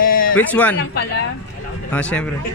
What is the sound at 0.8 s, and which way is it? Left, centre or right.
Speech, left.